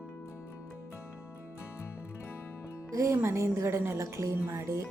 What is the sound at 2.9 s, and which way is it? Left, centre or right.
A woman's voice, right.